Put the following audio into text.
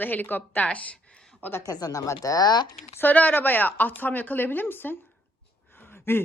Helikopter. O da kazanamadı. Sarı arabaya atsam yakalayabilir misin? Bir.